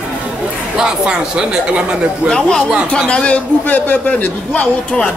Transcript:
Woamfa nsɔ ɛna ɛwɔ ama no abu. Na wo a wotɔ na ebu bebebe na ebi wo a wotɔ.